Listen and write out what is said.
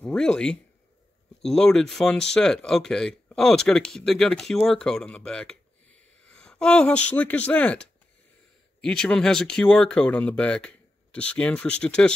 Really loaded fun set. Okay. Oh, they got a QR code on the back. Oh, how slick is that? Each of them has a QR code on the back to scan for statistics.